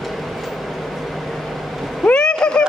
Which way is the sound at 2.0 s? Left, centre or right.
Centre.